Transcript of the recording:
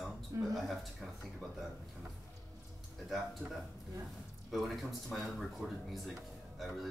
But I have to kind of think about that and kind of adapt to that. Yeah. But when it comes to my own recorded music, I really